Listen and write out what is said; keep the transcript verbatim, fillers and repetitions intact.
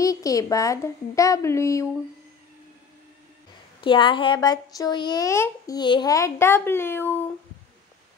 के बाद डब्ल्यू। क्या है बच्चों ये? ये है डब्ल्यू।